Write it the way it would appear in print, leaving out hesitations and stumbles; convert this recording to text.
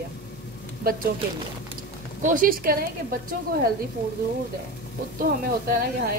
बच्चों के लिए। कोशिश करें कि बच्चों को हेल्दी फूड ज़रूर दें। खुद तो हमें होता है ना कि हाँ।